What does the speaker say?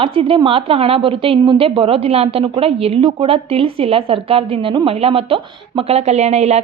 ಮಾಡಿಸಿದ್ರೆ ಮಾತ್ರ ಹಣ ಬರುತ್ತೆ, ಇನ್ನು ಮುಂದೆ ಬರೋದಿಲ್ಲ ಅಂತಲೂ ಕೂಡ ಎಲ್ಲೂ ಕೂಡ ತಿಳಿಸಿಲ್ಲ ಸರ್ಕಾರದಿಂದನೂ, ಮಹಿಳಾ ಮತ್ತು ಮಕ್ಕಳ ಕಲ್ಯಾಣ ಇಲಾಖೆ.